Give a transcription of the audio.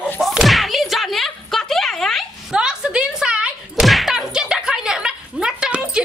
साली जाने कथी है 10 दिन से आई नौटंकी देखैने हमरा नौटंकी।